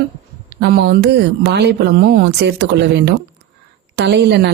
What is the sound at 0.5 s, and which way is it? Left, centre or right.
Speech, right.